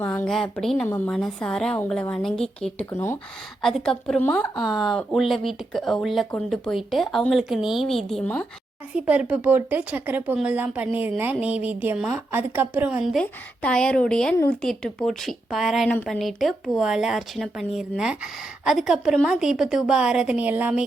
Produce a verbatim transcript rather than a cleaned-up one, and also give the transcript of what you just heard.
வாங்க அப்படின்னு நம்ம மனசார அவங்கள வணங்கி கேட்டுக்கணும். அதுக்கப்புறமா உள்ள வீட்டுக்கு உள்ளே கொண்டு போயிட்டு அவங்களுக்கு நெய்வேத்தியமாக பாசிப்பருப்பு போட்டு சக்கரை பொங்கல் தான் பண்ணியிருந்தேன் நெய்வேத்தியமாக. அதுக்கப்புறம் வந்து தாயாருடைய நூற்றி எட்டு போற்றி பாராயணம் பண்ணிவிட்டு பூவால் அர்ச்சனை பண்ணியிருந்தேன். அதுக்கப்புறமா தீபத்தூப ஆராதனை எல்லாமே.